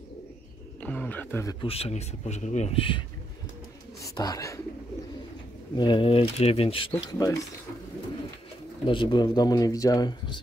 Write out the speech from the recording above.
Dobra, te wypuszczę, niech sobie pożerują się. Stare. 9 sztuk chyba jest. Chyba, że byłem w domu, nie widziałem.